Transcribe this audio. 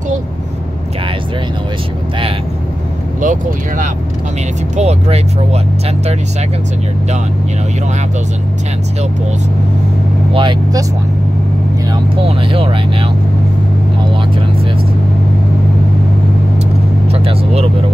Guys, there ain't no issue with that. Local, you're not, I mean, if you pull a grade for what, 10, 30 seconds and you're done. You know, you don't have those intense hill pulls like this one. You know, I'm pulling a hill right now. I'll lock it on fifth. Truck has a little bit of